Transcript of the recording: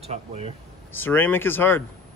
Top layer. Ceramic is hard.